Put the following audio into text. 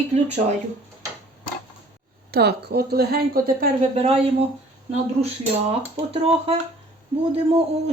Виключаю. Так, от легенько тепер вибираємо на друшляк потрохи. Будемо.